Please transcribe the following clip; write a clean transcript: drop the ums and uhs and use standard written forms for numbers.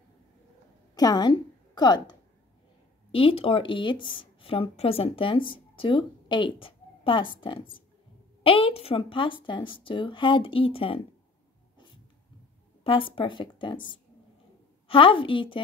Can, could. Eat or eats from present tense to ate, past tense. Ate from past tense to had eaten, past perfect tense. Have eaten.